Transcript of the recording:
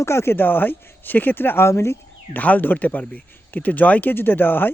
কাউকে দেওয়া হয় সেক্ষেত্রে আওয়ামী লীগ ঢাল ধরতে পারবে, কিন্তু জয়কে যদি দেওয়া হয়।